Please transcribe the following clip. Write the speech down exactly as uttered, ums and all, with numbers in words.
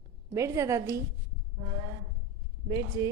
बैठ जा दादी। हाँ। बैठ जे।